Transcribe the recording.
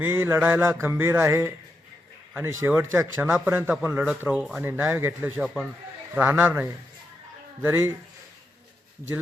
मी लढायला खंबीर आहे आणि शेवटच्या क्षणापर्यंत आपण लढत राहू आणि न्याय घेतल्याशिवाय आपण राहणार नाही. जरी.